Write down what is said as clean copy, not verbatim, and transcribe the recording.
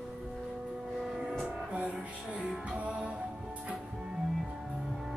Better shape up.